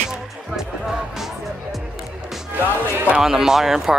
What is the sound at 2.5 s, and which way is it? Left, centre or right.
Music, right.